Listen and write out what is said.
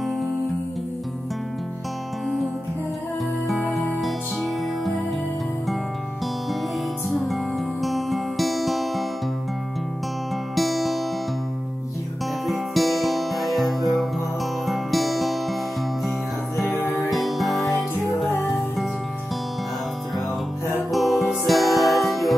I'll catch you every time. You're everything I ever wanted, the other in my duet. I'll throw pebbles at your